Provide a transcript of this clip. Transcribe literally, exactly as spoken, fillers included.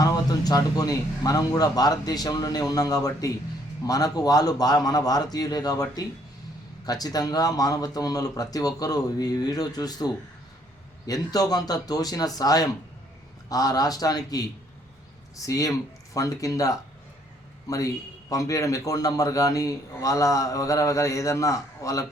మానవత్వం చాటుకొని మనం కూడా భారతదేశంలోనే ఉన్నాం కాబట్టి, మనకు వాళ్ళు భా మన భారతీయులే కాబట్టి ఖచ్చితంగా మానవత్వం ఉన్న వాళ్ళు ప్రతి ఒక్కరూ ఈ వీడియో చూస్తూ ఎంతో కొంత తోచిన సాయం ఆ రాష్ట్రానికి సీఎం ఫండ్ కింద మరి పంపించడం, అకౌంట్ నెంబర్ కానీ వాళ్ళ వగైరా వగైరా ఏదన్నా వాళ్ళ.